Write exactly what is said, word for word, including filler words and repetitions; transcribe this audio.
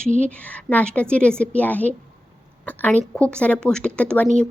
ही नाश्त्याची रेसिपी आहे आणि खूप साऱ्या पौष्टिक तत्वांनी.